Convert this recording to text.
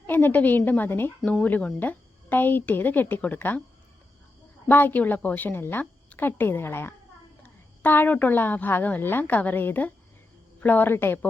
എന്നിട്ട് വീണ്ടും അതിനെ നൂല് കൊണ്ട് ടൈറ്റ് ചെയ്ത് കെട്ടിക്കൊടുക്കാം. ബാക്കിയുള്ള പോർഷനെല്ലാം കട്ട് ചെയ്ത് കളയാം. താഴോട്ടുള്ള ആ ഭാഗമെല്ലാം കവർ ചെയ്ത് ഫ്ലോറൽ ടേപ്പ്.